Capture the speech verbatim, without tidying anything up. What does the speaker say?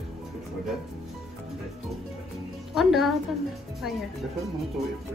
For that. Bread. On the fire. Definitely need to wait.